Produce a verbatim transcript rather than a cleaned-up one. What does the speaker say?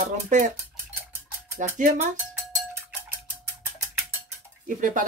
Romper las yemas y preparar.